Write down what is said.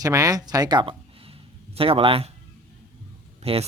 ใช่ไหมใช้กับอะไร Play